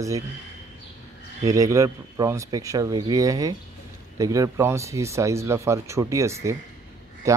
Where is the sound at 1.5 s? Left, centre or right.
Centre.